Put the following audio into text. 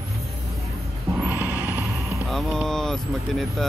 Vamos, maquinita.